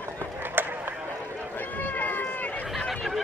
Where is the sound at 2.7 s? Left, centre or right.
Centre.